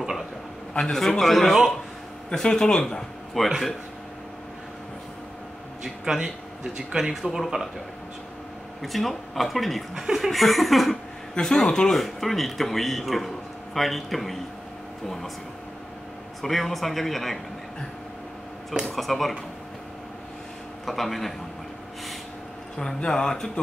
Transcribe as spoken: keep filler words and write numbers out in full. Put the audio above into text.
からじゃあ。あ、じゃあそれもそれを、じゃあそれ取ろうんだ。こうやって。実家に、じゃあ実家に行くところからじゃあ行きましょう。うちの？あ、取りに行くの。でそういうのも取ろうよ。取りに行ってもいいけど、買いに行ってもいいと思いますよ。それ用の三脚じゃないからね。ちょっとかさばるかも。畳めない、あんまり。そう、じゃあちょっと。